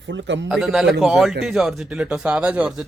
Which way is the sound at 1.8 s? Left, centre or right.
Centre.